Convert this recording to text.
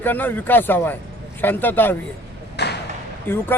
लोकांना विकास हवा आहे, शांतता हवी आहे. युवकांना.